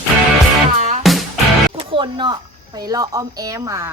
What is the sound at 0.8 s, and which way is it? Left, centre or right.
Music, centre.